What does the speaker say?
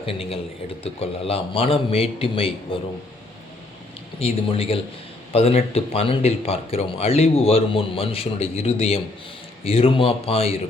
நீங்கள் எடுத்துக்கொள்ளலாம். மனமேட்டிமை வரும். நீதிமொழிகள் 18:12 பார்க்கிறோம். அழிவு வரும் முன் மனுஷனுடைய இருதயம் இருமாப்பாயிருக்கும்.